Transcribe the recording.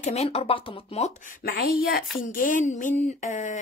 كمان 4 طماطمات، معايا فنجان من.